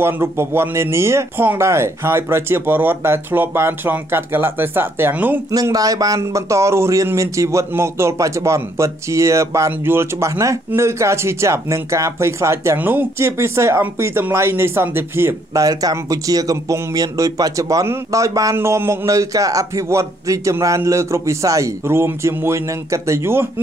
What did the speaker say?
ន្ធរូបវន្តនានាផងដែរ ហើយប្រជាពលរដ្ឋដែលធ្លាប់បានឆ្លងកាត់កាលៈទេសៈទាំងនោះ និងដែលបានបន្តរស់រានមានជីវិតមកទល់បច្ចុប្បន្ន ពិតជាបានយល់ច្បាស់ណាស់នូវការឈឺចាប់និងការភ័យខ្លាចទាំងនោះ ជាពិសេសអំពីតម្លៃនៃសន្តិភាពដែលកម្ពុជាកំពុងមានដូចបច្ចុប្បន្ន ដោយបាននាំមកនូវការអភិវឌ្ឍរីកចម្រើនលើគ្រប់វិស័យ រួមជាមួយនឹងកិត្តិយស។